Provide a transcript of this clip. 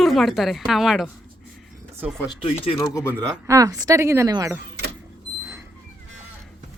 Tour ಮಾಡ್ತಾರೆ. ಹಾಂ, ಮಾಡು. ಸೊ ಫಸ್ಟ್ ಈಚೆ ನೋಡ್ಕೊ ಬಂದ್ರ? ಹಾಂ, ಸ್ಟಾರ್ಟಿಂಗಿಂದಾನೇ ಮಾಡು.